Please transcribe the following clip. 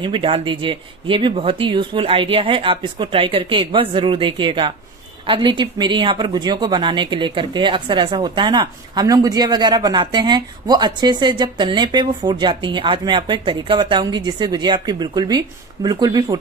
भी डाल दीजिए। ये भी बहुत ही यूजफुल आइडिया है, आप इसको ट्राई करके एक बार जरूर देखिएगा। अगली टिप मेरी यहाँ पर गुजियों को बनाने के लेकर के है। अक्सर ऐसा होता है ना, हम लोग गुजिया वगैरह बनाते हैं, वो अच्छे से जब तलने पे वो फूट जाती हैं। आज मैं आपको एक तरीका बताऊंगी जिससे गुजिया आपकी बिल्कुल भी।